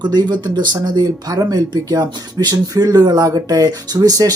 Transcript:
ദൈവത്തിന്റെ സന്നദ്ധിയിൽ ഭരമേൽപ്പിക്കാം. മിഷൻ ഫീൽഡുകളാകട്ടെ, സുവിശേഷ.